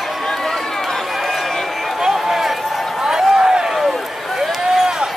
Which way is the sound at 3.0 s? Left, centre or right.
Right.